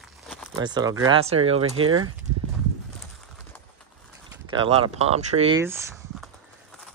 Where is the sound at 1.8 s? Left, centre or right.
Right.